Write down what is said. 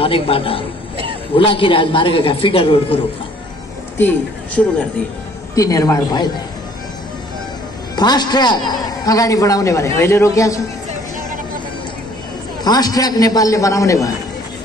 अनेक बाटाहरू हुलाकी राजमार्गका फिडर रोडको रूपमा ती सुरु गरिदिए, ती निर्माण भए। फास्ट ट्र्याक अगाडि बढाउने भने अहिले रोकिया छ। फास्ट ट्र्याक नेपालले बनाउने भयो।